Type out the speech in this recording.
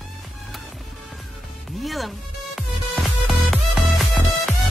നീ ഏതാണ്?